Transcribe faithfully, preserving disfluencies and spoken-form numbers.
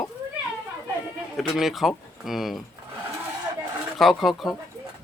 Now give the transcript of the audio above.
এটা নিয়ে খাও। হুম, খাও খাও খাও।